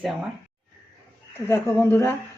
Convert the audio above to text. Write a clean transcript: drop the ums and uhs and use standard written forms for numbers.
আমার। তো দেখো বন্ধুরা।